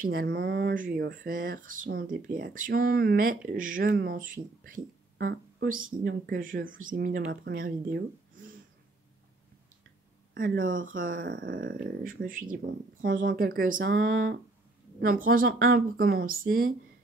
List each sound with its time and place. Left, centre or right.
0.0 s speech: right
10.3 s speech: right
11.2 s a sound: right
11.5 s speech: right
13.1 s a sound: right
13.4 s speech: right
15.0 s speech: right